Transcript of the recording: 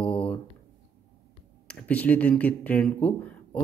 और पिछले दिन के ट्रेंड को।